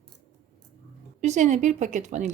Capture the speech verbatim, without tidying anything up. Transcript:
Üzerine bir paket vanilya.